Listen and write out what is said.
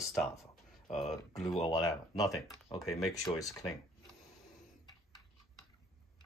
Stuff, glue or whatever, nothing. Okay, make sure it's clean.